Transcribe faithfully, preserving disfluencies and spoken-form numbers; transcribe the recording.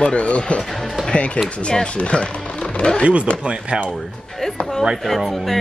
Butter uh, pancakes or some shit. It was the plant power. It's closed right there on.